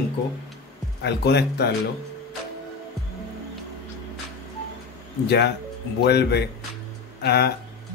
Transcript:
Al conectarlo ya vuelve a